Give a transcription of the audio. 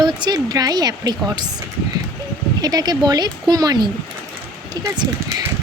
হচ্ছে ড্রাই অ্যাপ্রিকটস, এটাকে বলে কুমানি, ঠিক আছে।